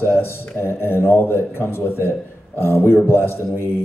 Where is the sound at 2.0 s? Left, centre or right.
Right.